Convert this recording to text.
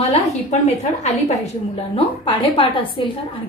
मला ही पण मेथड आली पाहिजे मुलांना. पाढे पाठ असतील तर.